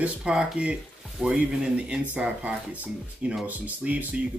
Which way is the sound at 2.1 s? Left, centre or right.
Right.